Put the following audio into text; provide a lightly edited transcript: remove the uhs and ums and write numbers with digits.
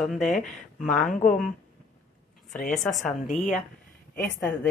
Son de mango, fresa, sandía. Esta es de